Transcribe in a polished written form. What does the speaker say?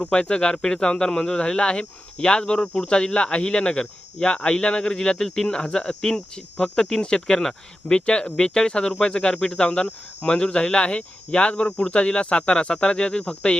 रुपयाचं गारपिटीचं अनुदान मंजूर झालेलं आहे. याचबरोबर पुढचा जिल्हा अहिल्यानगर. या अहिल्यानगर जिल्ह्यातील फक्त तीन शेतकऱ्यांना 42,000 रुपयाचं गारपिटीचं अनुदान मंजूर झालेलं आहे. याचबरोबर पुढचा जिल्हा सातारा. सातारा जिल्ह्यातील फक्त